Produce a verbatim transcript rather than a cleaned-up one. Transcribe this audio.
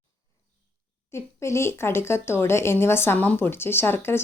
തിപ്പലി, കടുക്കത്തോട് എന്നിവ സമം പൊടിച്ച് ശർക്കര.